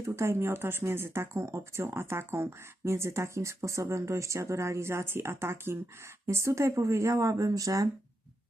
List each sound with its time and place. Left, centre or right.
0.0 s speech: right